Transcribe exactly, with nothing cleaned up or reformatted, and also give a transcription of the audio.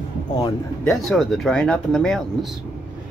On that side of the train, up in the mountains,